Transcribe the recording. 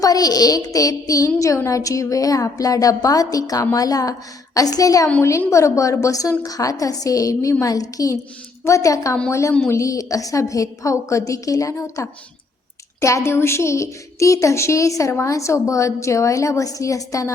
दुपारी 1 ते 3 जेवणाची वेळ आपला डब्बा ती कामाला असलेल्या मुलींबरोबर बसून खात असे. मी मालकीण व त्या कामवाल्या मुली असा भेदभाव कधी केला नव्हता. त्या दिवशी ती तशी सर्वांसोबत जेवायला बसली असताना.